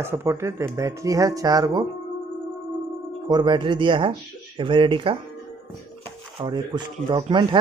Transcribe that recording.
Supported battery है, 4 गो 4 battery दिया है एवरेडी का। और ये कुछ डॉक्यूमेंट है।